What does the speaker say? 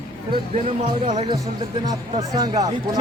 श्रद्धेनं माळ घालायचं असेल तर त्यांना आत्ताच सांगा.